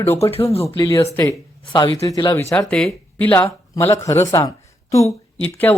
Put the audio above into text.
डोकं ठेवून झोपलेली असते. सावित्री तिला विचारते, पिला, मला खरं सांग, तू इतक्या